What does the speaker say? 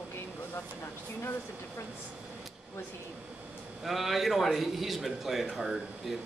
Game goes up a notch. Do you notice a difference? Was he? You know what? He's been playing hard the